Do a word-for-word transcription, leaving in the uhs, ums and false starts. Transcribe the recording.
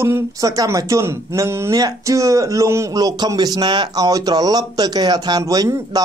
នសកម្មជននិងអ្នកជឿលងលោកខឹមវាសនាឲ្យត្រឡប់ទៅគេហដ្ឋានវិញ។